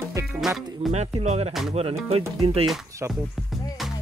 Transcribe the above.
एक माथि माथि लगेर खानु पऱ्यो भने खोइ दिन त यो सबै।